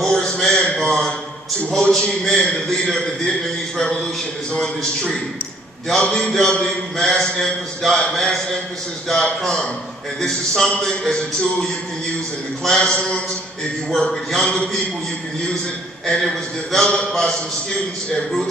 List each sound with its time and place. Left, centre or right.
0.0 s a sound: centre
1.7 s a man's voice: centre
5.9 s a man's voice: centre
12.6 s a man's voice: centre
16.2 s a man's voice: centre